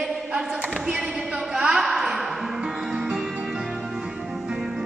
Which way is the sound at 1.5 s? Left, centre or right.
Centre.